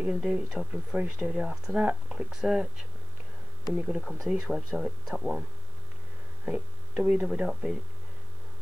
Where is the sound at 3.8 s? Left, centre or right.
Centre.